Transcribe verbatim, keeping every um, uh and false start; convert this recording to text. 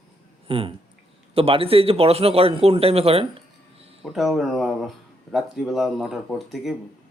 হুম। তো বাড়িতে এই যে পড়াশোনা করেন, কোন টাইমে করেন? ওটাও রাত্রিবেলা নটার পর থেকে।